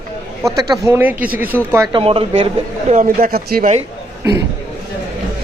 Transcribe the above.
প্রত্যেকটা ফোনে কিছু কিছু কয়েকটা মডেল বের করে আমি দেখাচ্ছি ভাই।